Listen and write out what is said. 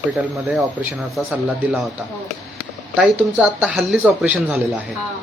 हॉस्पिटलमध्ये ऑपरेशनाचा सल्ला दिला होता. हो. ताई, तुमचं आत्ता हल्लीच ऑपरेशन झालेलं आहे. हा.